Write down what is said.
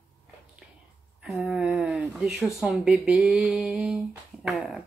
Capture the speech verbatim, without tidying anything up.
Euh, des chaussons de bébé, euh,